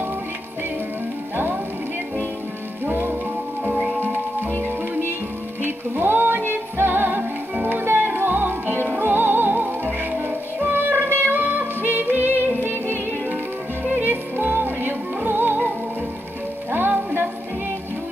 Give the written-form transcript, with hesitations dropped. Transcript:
Улицы, там, где ты идешь, и шумит, и клонится у дороги рожь. Черные очи видели через поле вброд, там навстречу.